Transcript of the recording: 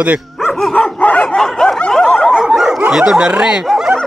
देख, ये तो डर रहे हैं।